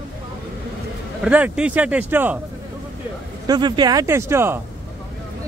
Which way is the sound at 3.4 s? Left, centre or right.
Centre.